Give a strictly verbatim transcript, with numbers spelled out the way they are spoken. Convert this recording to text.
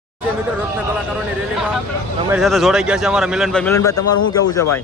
છે મિત્રો, રત્ન કલાકારોની રેલીમાં અમારી સાથે જોડાઈ ગયા છે અમારા મિલનભાઈ. મિલનભાઈ, તમારું શું કેવું છે ભાઈ?